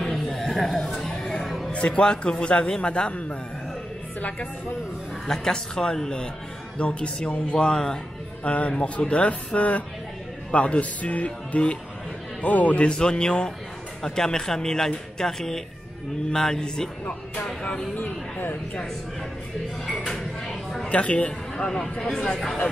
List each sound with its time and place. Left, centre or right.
0.0 s a sound: centre
1.7 s speech: left
5.2 s speech: centre
8.5 s speech: left
12.8 s speech: left
17.9 s speech: left
20.1 s a sound: centre
20.9 s speech: left
21.5 s speech: centre